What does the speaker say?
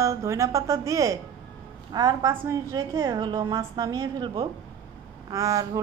ধইনা পাতা দিয়ে আর 5 মিনিট রেখে হলো মাছ নামিয়ে ফেলবো। আর।